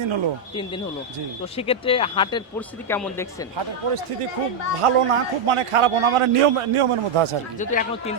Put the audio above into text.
দিন হলো। 3 দিন হলো। জি। তো সেক্ষেত্রে হাটের পরিস্থিতি কেমন দেখছেন? হাটের পরিস্থিতি খুব ভালো না, খুব মানে খারাপও না, মানে নিয়মের মধ্যে আছে আর কি। যেহেতু এখনো 3